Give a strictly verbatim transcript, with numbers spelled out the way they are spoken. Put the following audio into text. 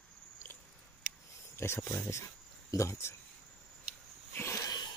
ऐसा पूरा ऐसा दो हाथ से।